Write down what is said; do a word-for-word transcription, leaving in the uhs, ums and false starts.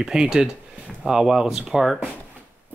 Painted uh, while it's apart.